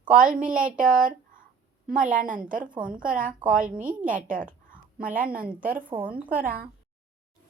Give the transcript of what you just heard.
Call me later. मला नंतर phone करा. Call me later. मला नंतर फोन करा.